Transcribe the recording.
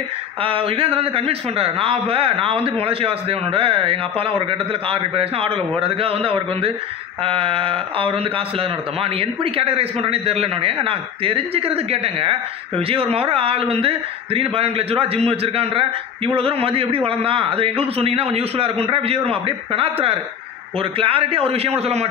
யுகேந்திரன் வந்து கன்வின்ஸ் பண்ணுறாரு. நான் வந்து இப்போ மலேசியா வாசுதேவனோட எங்கள் அப்பாலாம் ஒரு கட்டத்தில் கார் ரிப்பேர் ஆச்சுன்னா ஆட்டோவில் போவார். அதுக்காக வந்து அவருக்கு வந்து அவர் வந்து காசு இல்லாத நடத்தமா, நீ எப்படி கேட்டகரைஸ் பண்ணுறேனே தெரில. நான் ஏங்க நான் தெரிஞ்சுக்கிறது கேட்டேங்க. இப்போ விஜய் வர்மா ஒரு ஆள் வந்து திடீர்னு 18 லட்ச ரூபா ஜிம் வச்சிருக்கான்ற, இவ்வளோ தூரம் வந்து எப்படி வளர்ந்தான், அது எங்களுக்கு சொன்னீங்கன்னா கொஞ்சம் யூஸ்ஃபுல்லாக இருக்குன்ற. விஜய் வர்மா அப்படியே பெணாத்துறாரு. ஒரு கிளாரிட்டியாக ஒரு விஷயம் கூட சொல்ல மாட்டேன்.